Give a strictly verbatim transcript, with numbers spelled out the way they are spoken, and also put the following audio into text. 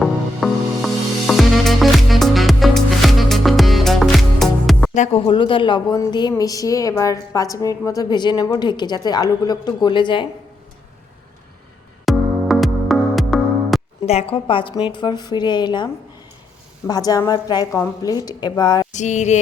দেখো, হলুদ আর লবণ দিয়ে মিশিয়ে এবার পাঁচ মিনিট মতো ভেজে নেব ঢেকে, যাতে আলুগুলো একটু গলে যায়। দেখো, পাঁচ মিনিট পর ফিরে এলাম, ভাজা আমার প্রায় কমপ্লিট। এবার জিরে।